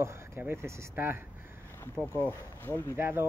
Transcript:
Que a veces está un poco olvidado.